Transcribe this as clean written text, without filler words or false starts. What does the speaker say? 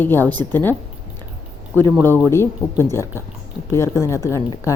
ആവശ്യത്തിന് കുരുമുളക് പൊടിയും ഉപ്പും ചേർക്കാം. ഉപ്പ് ചേർക്കുന്നതിനകത്ത്.